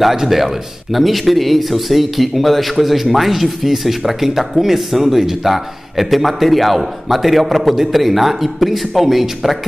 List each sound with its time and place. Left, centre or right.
0.2 s a man's voice: centre